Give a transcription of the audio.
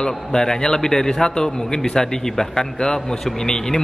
Kalau barangnya lebih dari satu, mungkin bisa dihibahkan ke museum ini. Ini